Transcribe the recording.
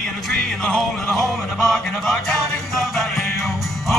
In a tree, in the hole, in the hole, in a bog, in a bog, down in the valley. Oh.